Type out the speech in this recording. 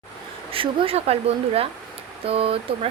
শুভ সকাল বন্ধুরা। তো তোমরা